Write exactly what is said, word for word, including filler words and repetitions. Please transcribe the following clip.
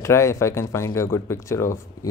Try if I can find a good picture of.